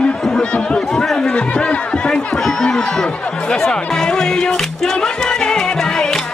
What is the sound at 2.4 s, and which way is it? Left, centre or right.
Chatter, centre.